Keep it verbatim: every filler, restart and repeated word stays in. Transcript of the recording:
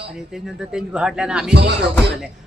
आनी तेजे नंतर तेंचे फाटल्यान आमी बी सेवा करतले.